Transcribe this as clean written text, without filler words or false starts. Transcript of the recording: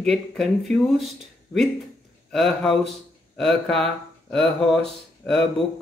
Get confused with a house, a car, a horse, a book.